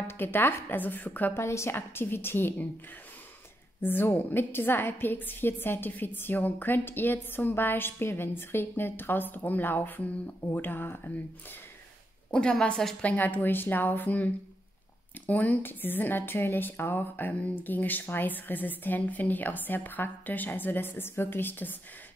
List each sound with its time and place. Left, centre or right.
0.0 s speech: left
1.3 s speech: left
3.8 s speech: left
12.3 s a woman's voice: centre
13.0 s speech: left